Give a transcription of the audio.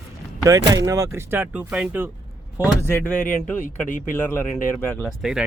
Toyota Innova Crysta 2.4 Z variant. ఇక్కడ ఈ పిల్లర్లో రెండు ఎయిర్ బ్యాగులు వస్తాయి.